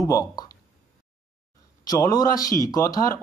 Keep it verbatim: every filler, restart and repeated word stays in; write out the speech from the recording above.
ধ্রুবক। চলরাশি কথার।